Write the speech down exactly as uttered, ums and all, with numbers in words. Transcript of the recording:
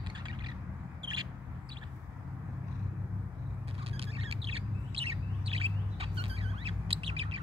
(no speech)